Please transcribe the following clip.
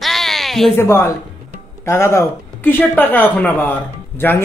কি হয়েছে বল? টাকা দাও। কিসের টাকা এখন আবার?